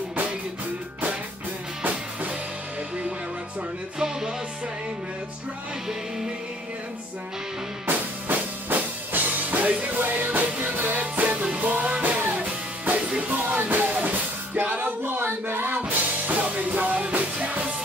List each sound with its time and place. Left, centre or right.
7.8 s music: right
15.4 s music: right
15.9 s music: right